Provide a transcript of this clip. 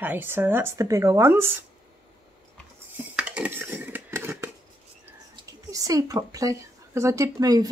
Okay, so that's the bigger ones. Can you see properly? Because I did move